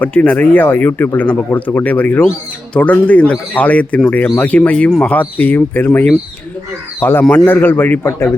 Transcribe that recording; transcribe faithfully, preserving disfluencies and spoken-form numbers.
பற்றி நிறைய யூடியூப்பில் நம்ம கொடுத்து கொண்டே வருகிறோம். தொடர்ந்து இந்த ஆலயத்தினுடைய மகிமையும் மகாத்மியும் பெருமையும் பல மன்னர்கள் வழிபட்ட.